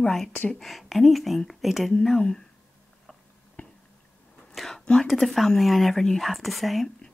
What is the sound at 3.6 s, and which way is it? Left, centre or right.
Squish, left.